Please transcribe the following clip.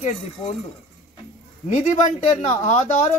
ಪೋಂದು ನಿಧಿ ಬಂಟೆರ್ನ ಆಧಾರ.